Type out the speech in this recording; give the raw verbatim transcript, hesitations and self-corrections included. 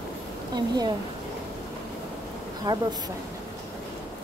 I'm here. Harbourfront.